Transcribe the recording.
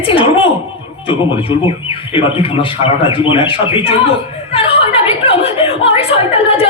চলবো চলবো মলি, চলবো। এবার থেকে আমরা সারাটা জীবন একসাথেই চলবো। হয় না বিক্রম, ওই শয়তান রাজা।